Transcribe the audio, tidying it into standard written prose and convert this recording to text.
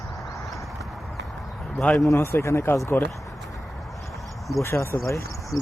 ভাই মনে হচ্ছে এখানে কাজ করে, বসে আছে ভাই।